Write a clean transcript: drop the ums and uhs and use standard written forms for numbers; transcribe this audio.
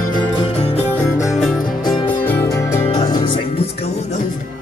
Same what's going over.